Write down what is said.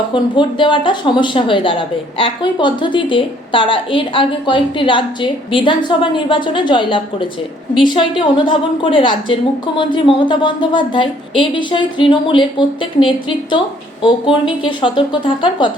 তখন ভোট দেওয়াটা সমস্যা হয়ে দাঁড়াবে। একই পদ্ধতিতে তারা এর আগে কয়েকটি রাজ্যে বিধানসভা নির্বাচনে জয়লাভ করেছে। বিষয়টি অনুধাবন করে রাজ্যের মুখ্যমন্ত্রী মমতা বন্দ্যোপাধ্যায় এ বিষয়ে তৃণমূলের প্রত্যেক নেতৃত্ব ও কর্মীকে সতর্ক থাকার কথা।